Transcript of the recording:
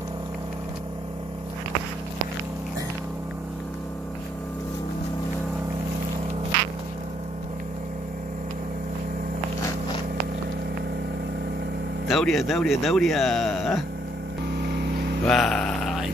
Dewrîya, dewrîya, dewrîya. Vay.